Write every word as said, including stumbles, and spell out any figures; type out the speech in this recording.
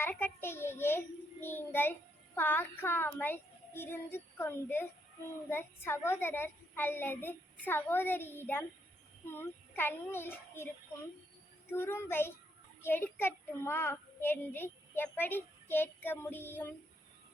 மரக்கட்டையையே நீங்கள் பார்க்காமல் இருந்துகொண்டு உங்கள் சகோதரர் அல்லது சகோதரியிடம் உம் கண்ணில் இருக்கும் துரும்பை எடுக்கட்டுமா என்று எப்படிக் கேட்க முடியும்?